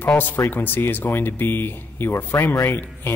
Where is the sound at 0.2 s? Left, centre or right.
Left.